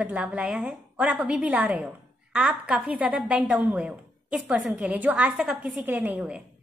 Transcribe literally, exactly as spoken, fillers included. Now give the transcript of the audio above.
बदलाव लाया है और आप अभी भी ला रहे हो। आप काफी ज्यादा बेंट डाउन हुए हो इस पर्सन के लिए जो आज तक आप किसी के लिए नहीं हुए।